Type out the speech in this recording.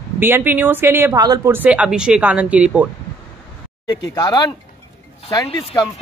BNP news के लिए भागलपुर से अभिषेक आनंद की रिपोर्ट। के कारण सैंडिस।